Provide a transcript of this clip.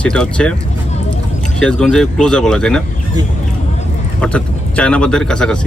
সেটা হচ্ছে সিরাজগঞ্জের ক্লোজার বলা যায় না, অর্থাৎ চায়নাবাঁধের কাছাকাছি।